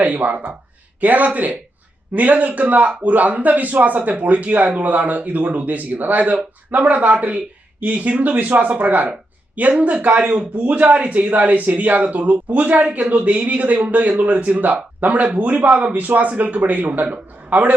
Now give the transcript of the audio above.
ഈ വാർത്ത. കേരളത്തിലെ നിലനിൽക്കുന്ന ഒരു അന്ധവിശ്വാസത്തെ പൊളിക്കുക എന്നുള്ളതാണ് ഇതുകൊണ്ട് ഉദ്ദേശിക്കുന്നത്. അതായത് നമ്മുടെ നാട്ടിൽ ഈ ഹിന്ദു വിശ്വാസ പ്രകാരം എന്ത് കാര്യവും പൂജാരി ചെയ്താലേ ശരിയാകത്തുള്ളൂ, പൂജാരിക്ക് എന്തോ ദൈവികതയുണ്ട് എന്നുള്ളൊരു ചിന്ത നമ്മുടെ ഭൂരിഭാഗം വിശ്വാസികൾക്കുമിടയിലുണ്ടല്ലോ. അവിടെ.